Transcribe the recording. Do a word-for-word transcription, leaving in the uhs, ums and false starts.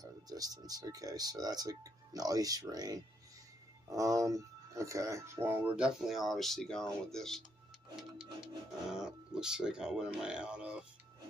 At a distance. Okay, so that's like an ice rain. Um, okay. Well, we're definitely obviously going with this. Uh, looks like, uh, what am I out of?